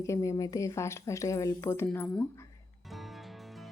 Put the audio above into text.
మేమైతే ఫాస్ట్ ఫాస్ట్గా వెళ్ళిపోతున్నాము.